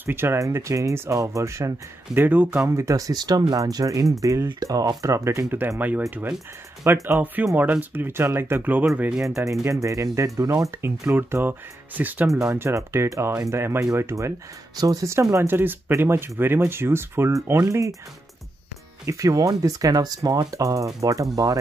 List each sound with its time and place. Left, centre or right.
0.0 s speech: right
2.1 s speech: right
2.7 s speech: right
5.8 s speech: right
6.8 s speech: right
7.5 s speech: centre
9.3 s speech: right
12.5 s speech: right
14.8 s speech: right
15.4 s speech: right
19.0 s speech: right